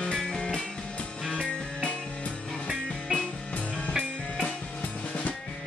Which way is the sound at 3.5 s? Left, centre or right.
Left.